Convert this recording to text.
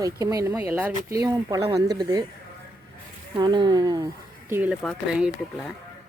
வைக்குமோ என்னமோ, எல்லார் வீட்லேயும் பழம் வந்துடுது. நானும் டிவியில் பார்க்குறேன், யூடியூப்பில்.